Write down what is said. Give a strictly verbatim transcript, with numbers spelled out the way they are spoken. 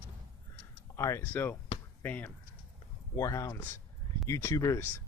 Alright, so, fam, Warhounds, YouTubers.